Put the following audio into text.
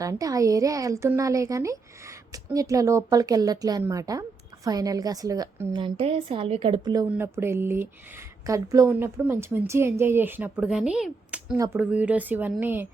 అంటే ఆ ఏరియా వెళ్తున్నాలే కానీ ఇట్లా లోపలికి వెళ్ళట్లే అనమాట. ఫైనల్గా అసలు అంటే శాల్వి కడుపులో ఉన్నప్పుడు వెళ్ళి, కడుపులో ఉన్నప్పుడు మంచి మంచిగా ఎంజాయ్ చేసినప్పుడు కానీ అప్పుడు వీడియోస్ ఇవన్నీ.